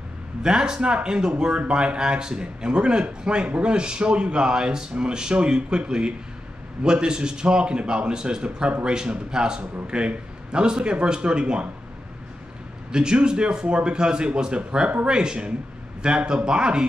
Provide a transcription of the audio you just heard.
That's not in the word by accident. And we're going to show you guys, and I'm going to show you quickly what this is talking about when it says the preparation of the Passover, okay? Now let's look at verse 31. The Jews, therefore, because it was the preparation that the body